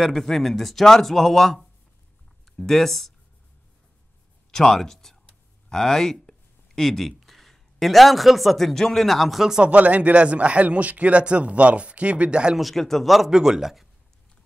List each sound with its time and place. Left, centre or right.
0.0 s speech: centre
4.5 s speech: centre
5.7 s a sound: centre
7.2 s a man's voice: centre
9.6 s speech: right
12.5 s a man's voice: centre
13.3 s speech: centre